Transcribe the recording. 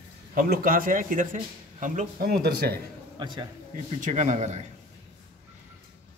हम लोग कहाँ से आए, किधर से हम लोग? हम उधर से आए। अच्छा। ये पीछे का नगर है।